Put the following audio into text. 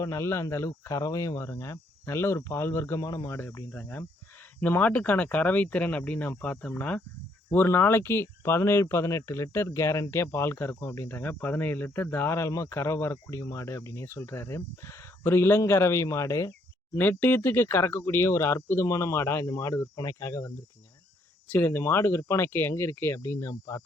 நல்ல அந்த அளவுக்கு கறவையும் வருங்க. நல்ல ஒரு பால் வர்க்கமான மாடு அப்படின்றாங்க. இந்த மாட்டுக்கான கறவை திறன் அப்படின்னு நம்ம பார்த்தோம்னா ஒரு நாளைக்கு 17-18 லிட்டர் கேரண்டியாக பால் கறக்கும் அப்படின்றாங்க. 17 லிட்டர் தாராளமாக கறவை வரக்கூடிய மாடு அப்படின்னே சொல்கிறாரு. ஒரு இளங்கறவை மாடு, நெட்டத்துக்கு கறக்கக்கூடிய ஒரு அற்புதமான மாடாக இந்த மாடு விற்பனைக்காக வந்திருக்குங்க. சரி, இந்த மாடு விற்பனைக்கு எங்கே இருக்குது அப்படின்னு நம்ம பார்த்தோம்.